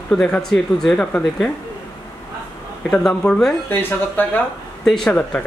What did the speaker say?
একটু দেখাচ্ছি A to Z আপনাদেরকে। এটার দাম পড়বে 23,000 টাকা। 23,000 টাকা।